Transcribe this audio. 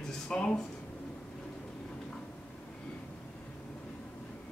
Dissolved.